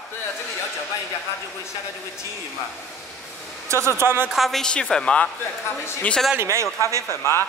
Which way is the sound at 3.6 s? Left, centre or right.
Right.